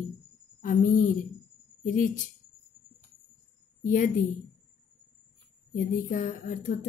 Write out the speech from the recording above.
अमीर, रिच। यदि, यदि का अर्थ होता।